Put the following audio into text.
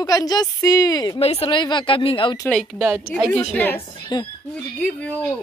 You can just see my saliva coming out like that. If you test, we will give you.